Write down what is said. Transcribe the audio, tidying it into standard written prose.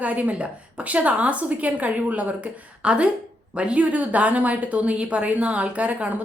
കാര്യമല്ല. പക്ഷെ അത് ആസ്വദിക്കാൻ കഴിവുള്ളവർക്ക് അത് വലിയൊരു ദാനമായിട്ട് തോന്നും. ഈ പറയുന്ന ആൾക്കാരെ കാണുമ്പോൾ.